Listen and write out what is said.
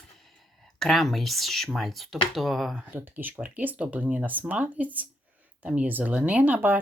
Крамельшмальц, тобто такі шкварки стоплені на смалець, там є зеленина, бачу.